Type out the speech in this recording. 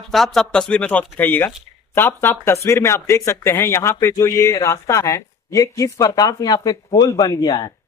साफ साफ तस्वीर में थोड़ा दिखाइएगा, साफ साफ तस्वीर में आप देख सकते हैं यहाँ पे जो ये रास्ता है ये किस प्रकार से यहाँ पे खोल बन गया है।